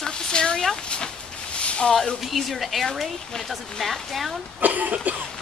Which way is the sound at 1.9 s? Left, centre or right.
Centre.